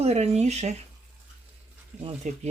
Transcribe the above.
Раніше, от як